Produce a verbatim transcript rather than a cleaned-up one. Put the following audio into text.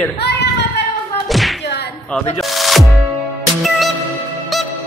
Ay, ako pero wag mo videoan. Oh, video.